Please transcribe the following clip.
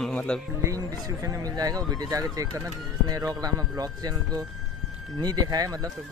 मतलब link description में मिल जाएगा, वो वीडियो जाके चेक करना जिसने रॉक लामा ब्लॉग चैनल को नहीं देखा है मतलब।